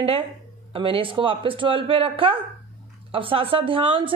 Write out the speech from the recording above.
है। अब मैंने इसको वापस 12 पे रखा। अब साथ साथ ध्यान से।